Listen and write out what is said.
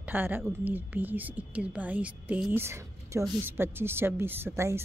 18, 19, 20, 21, 22, 23, 24, 25, 26, 27।